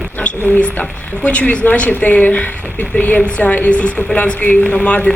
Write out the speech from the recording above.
Нашого міста. Хочу відзначити підприємця із Руськополянської громади.